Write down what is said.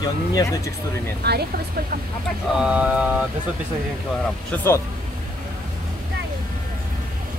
Он нежную текстуру имеет. А ореховый сколько? 550 гривен килограмм. 600.